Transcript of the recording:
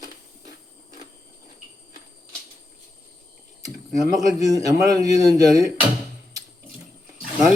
നമ്മളെന്ത് ചെയ്യുന്നത് വെച്ചാൽ നല്ല.